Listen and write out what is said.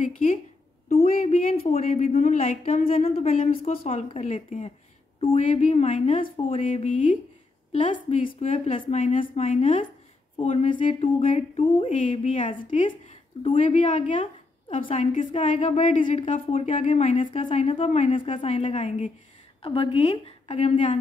देखिए 2ab and 4ab दोनों like terms है ना, तो पहले हम इसको सॉल्व कर लेते हैं। 2ab minus 4ab plus b square plus minus minus 4 में से 2 गए, 2ab as it is, तो 2ab आ गया। अब साइन किसका आएगा, बड़े डिजिट का, 4 के आगे माइनस का साइन है तो अब माइनस का साइन लगाएंगे। अब अगेन अगर हम ध्यान